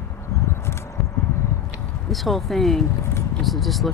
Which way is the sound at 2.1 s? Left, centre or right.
Centre.